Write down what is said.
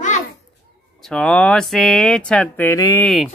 छ से छतरी।